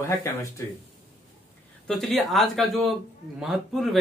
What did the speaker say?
है केमिस्ट्री। तो चलिए आज का जो महत्वपूर्ण।